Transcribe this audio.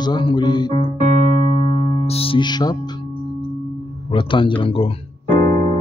Muri C sharp uratangira ngo.